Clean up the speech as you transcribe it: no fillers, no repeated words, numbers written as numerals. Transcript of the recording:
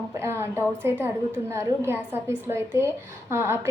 Doubts అయితే అడుగుతున్నారు. Gas ఆఫీస్లో అయితే.